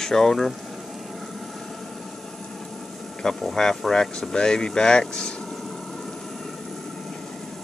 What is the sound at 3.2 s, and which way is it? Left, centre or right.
Speech, centre.